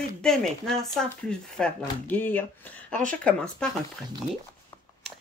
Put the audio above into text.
Dès maintenant, sans plus vous faire languir. Alors, je commence par un premier.